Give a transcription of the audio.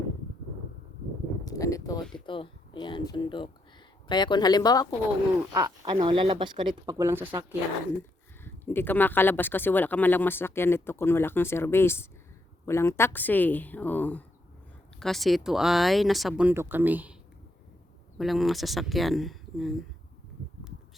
Ganito dito. Ayan, bundok. Kaya kung halimbawa kung lalabas ka dito pag walang sasakyan, hindi ka makalabas kasi wala ka man lang masasakyan dito kung wala kang service. Walang taxi. Oh. Kasi ito ay nasa bundok kami. Walang mga sasakyan. Ayan.